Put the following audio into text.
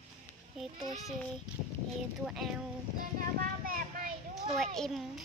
ตัว K ตัว L ตัว M.